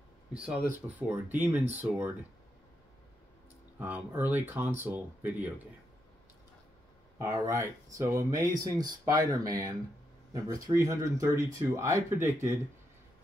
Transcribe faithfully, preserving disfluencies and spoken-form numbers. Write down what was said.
We saw this before. Demon Sword, um, early console video game. All right, so Amazing Spider-Man, number three hundred thirty-two. I predicted